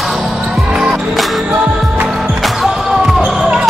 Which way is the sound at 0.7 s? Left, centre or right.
Right.